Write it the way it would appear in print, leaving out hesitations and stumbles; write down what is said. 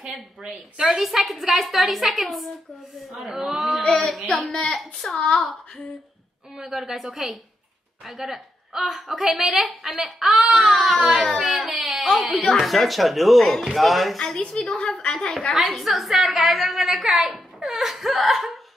Head breaks. 30 seconds, guys. 30 seconds. I don't know. Oh my god, guys. Okay. I gotta. Oh, okay, made it. I made. Oh, I finished. Oh, we don't have Such a noob, guys. At least we don't have anti-gravity. I'm so sad, guys. I'm gonna cry.